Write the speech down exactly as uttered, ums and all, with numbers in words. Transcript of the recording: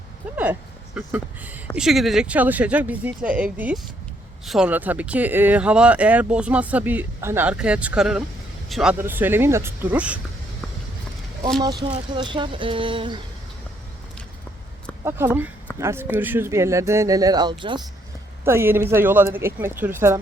Değil mi? İşe gidecek, çalışacak. Biz Yiğit'le evdeyiz. Sonra tabii ki e, hava eğer bozmazsa bir hani arkaya çıkarırım. Şimdi adını söylemeyeyim de tutturur. Ondan sonra arkadaşlar e, bakalım artık görüşürüz bir yerlerde neler alacağız. Da yeni bize yola dedik ekmek türü falan.